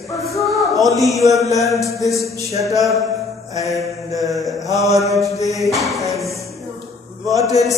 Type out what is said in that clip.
Only you have learned this shut up and how are you today and what else?